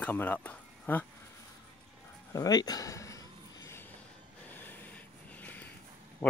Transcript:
Coming up, huh? All right.